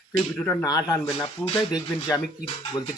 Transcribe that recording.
কেউ ভিডিওটা না টানবেন না, পুরোটাই দেখবেন যে আমি কি বলতে।